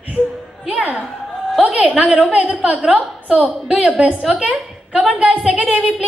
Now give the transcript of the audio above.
Yeah, okay, நாங்க ரொம்ப எதிர்பார்க்கிறோம். So do your best, okay? Come on guys, second AV.